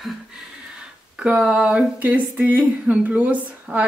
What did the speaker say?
Ca chestii în plus.